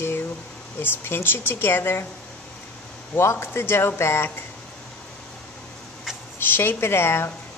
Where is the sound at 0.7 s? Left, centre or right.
Left.